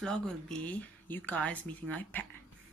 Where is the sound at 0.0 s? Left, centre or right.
Centre.